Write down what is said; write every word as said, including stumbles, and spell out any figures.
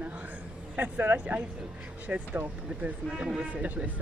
So I, I shall stop the personal conversation.